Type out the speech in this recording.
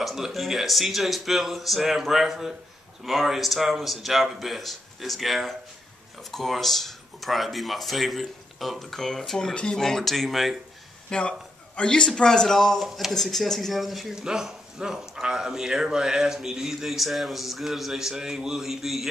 Look, you got C.J. Spiller, Sam Bradford, Demaryius Thomas, and Jahvid Best. This guy, of course, will probably be my favorite of the card. Former teammate. Former teammate. Now, are you surprised at all at the success he's having this year? No, no. I mean, everybody asked me, do you think Sam is as good as they say? Will he be?